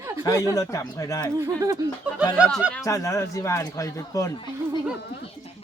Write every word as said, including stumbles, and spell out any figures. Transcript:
ใครอยู่เราจำใครได้ ถ้าแล้วใช่แล้วเราสิว่านี่คอยไปปล้น